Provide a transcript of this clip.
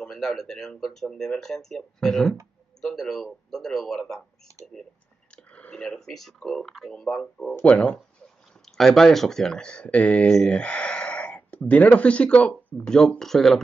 Recomendable tener un colchón de emergencia, pero Ujú. ¿dónde lo guardamos? Es decir, dinero físico, en un banco. Bueno, hay varias opciones. Dinero físico, yo soy de la